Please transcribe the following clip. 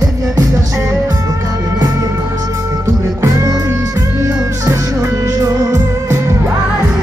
En mi habitación no cabe nadie más que tu recuerdo gris, mi obsesión y yo.